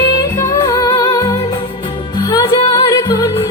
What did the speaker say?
গান হাজার।